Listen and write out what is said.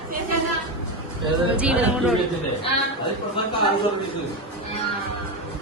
ജീവിതം കൊണ്ട് ഓടി. അതിപ്പോ കാർ സർവീസ്.